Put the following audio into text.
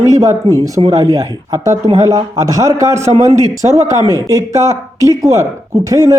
चांगली बातमी समोर आली आहे. आता तुम्हाला आधार कार्ड संबंधित सर्व कामे एका क्लिकवर कुठेही न